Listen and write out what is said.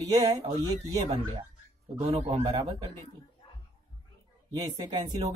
ये है और ये की ये बन गया, तो दोनों को हम बराबर कर देते हैं, ये इससे कैंसिल हो।